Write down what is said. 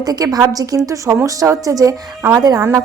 থেকে ভাবছি, কিন্তু সমস্যা হচ্ছে যে আমাদের রান্না।